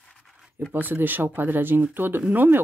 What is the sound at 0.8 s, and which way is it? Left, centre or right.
Speech, right.